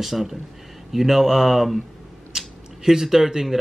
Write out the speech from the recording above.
Something. You know, here's the third thing that